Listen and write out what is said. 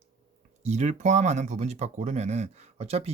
2를 포함하는 부분집합 고르면은 어차피.